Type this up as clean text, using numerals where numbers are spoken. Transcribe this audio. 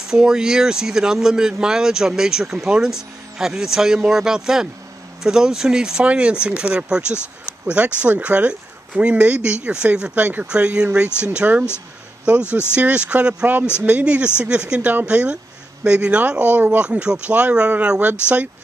4 years, even unlimited mileage on major components. Happy to tell you more about them. For those who need financing for their purchase with excellent credit, we may beat your favorite bank or credit union rates and terms. Those with serious credit problems may need a significant down payment. Maybe not. All are welcome to apply right on our website.